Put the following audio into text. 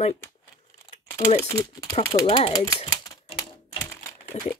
Like, on its proper legs. Okay.